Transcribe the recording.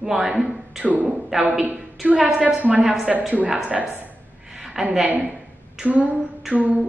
1, 2. That would be 2 half steps, 1 half step, 2 half steps. And then 2, 2,